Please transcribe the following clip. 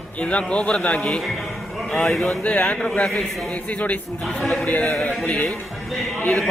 இதுதான் கோபுரம் தாங்கி. இது வந்து ஆண்ட்ரோகிராஃபிக்ஸ் எக்ஸிசோடிஸ் சொல்லி சொல்லக்கூடிய மூலிகை. இது.